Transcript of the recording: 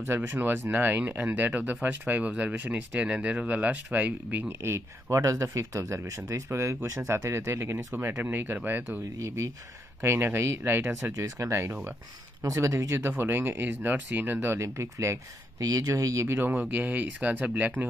Observation was 9 and that of the first 5 observation is 10 and that of the last 5 being 8. What was the fifth observation? तो इस प्रकार के question आते रहते हैं, लेकिन इसको मैं अटेम्प्ट नहीं कर पाया, तो ये भी कहीं ना कहीं राइट आंसर जो इसका 9 होगा। उसके बाद which of the following is not seen on the Olympic flag? तो ये जो है ये भी रॉन्ग हो गया है, इसका आंसर ब्लैक नहीं।